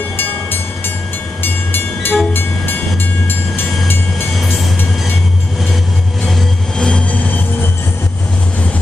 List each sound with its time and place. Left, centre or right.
0.2 s train: left
4.4 s music: centre
6.2 s vehicle: centre
6.9 s music: left